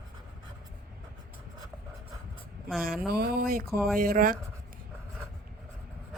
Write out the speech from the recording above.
หมาน้อยคอยรัก